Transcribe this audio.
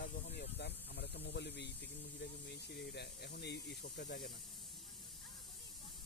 যখন ইয়ে করতাম, আমার একটা মোবাইল এইটা কিনবো, সেটা কিনবো, এই সেটা এটা, এখন এই শখটা জাগে না।